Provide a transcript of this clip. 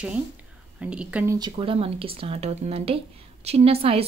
Chain. And ఇక్కడ నుంచి కూడా మనకి స్టార్ట్ అవుతుంది. అంటే చిన్న సైజ్.